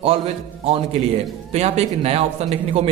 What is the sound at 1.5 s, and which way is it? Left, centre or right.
A man's voice, right.